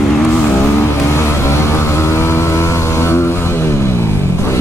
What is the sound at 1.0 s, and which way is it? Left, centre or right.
Vehicle, left.